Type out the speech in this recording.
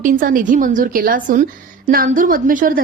कोटींचा निधी मंजूर केला असून नांदूर मध्यमेश्वर.